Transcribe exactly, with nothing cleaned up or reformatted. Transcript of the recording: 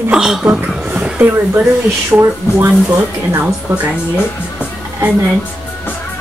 Have a book. They were literally short one book, and that was the book I needed. And then.